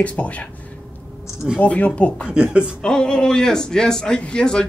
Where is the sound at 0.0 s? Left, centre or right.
Left.